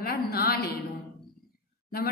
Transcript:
ना ले लूँ। नंबर।